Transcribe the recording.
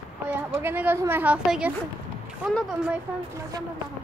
Oh yeah, we're gonna go to my house, I guess. Oh no, but my grandma's not home.